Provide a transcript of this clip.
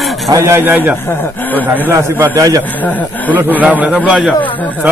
Eyes, eyes, eyes. झाङला आशीर्वाद दे, eyes. ठुलो ठुलो राम्रो रहेछ, बुढो, आइज।